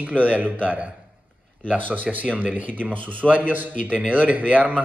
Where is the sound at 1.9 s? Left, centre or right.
Right.